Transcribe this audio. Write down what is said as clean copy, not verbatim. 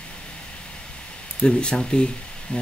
Đơn vị cm.